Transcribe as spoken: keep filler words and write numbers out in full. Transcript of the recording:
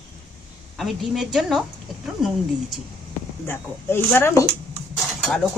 আমি ডিমের জন্য একটু নুন দিয়েছি। দেখো, এইবার আমি ভালো।